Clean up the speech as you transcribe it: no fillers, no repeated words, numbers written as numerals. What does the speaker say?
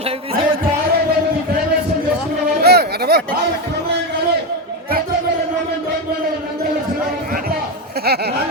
ఆ యొక్క ఆరో బహుమతి కైవసం చేసుకున్న వారు ఆరు బ్రహ్మయ్య గారు, కొత్తపల్లి గ్రామం, డోన్ మండలం, నంద్యాల జిల్లా వారి జత.